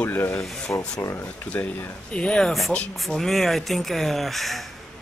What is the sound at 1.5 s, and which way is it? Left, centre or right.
Speech, left.